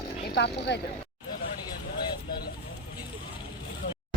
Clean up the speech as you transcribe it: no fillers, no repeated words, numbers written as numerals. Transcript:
ಈ ಪಾಪುಗ ಇದು.